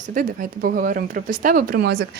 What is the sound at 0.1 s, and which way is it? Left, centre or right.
Speech, right.